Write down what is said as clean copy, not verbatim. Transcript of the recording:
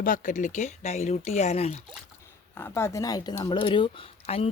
ബക്കറ്റിലേക്ക് dilute ചെയ്യാനാണ്. അപ്പോൾ അതിനായിട്ട് നമ്മളൊരു 5